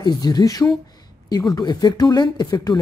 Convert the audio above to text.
Is the ratio equal to effective length. Effective.